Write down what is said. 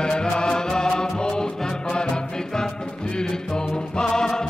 Era lá voltar para ficar, Tiritomba.